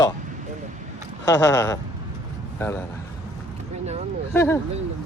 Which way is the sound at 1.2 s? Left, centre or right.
Centre.